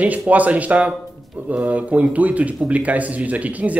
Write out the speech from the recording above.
A gente está com o intuito de publicar esses vídeos aqui 15